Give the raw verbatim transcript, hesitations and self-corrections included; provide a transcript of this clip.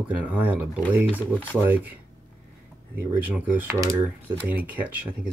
Poking an eye on the Blaze, it looks like. The original Ghost Rider. Is it Danny Ketch, I think.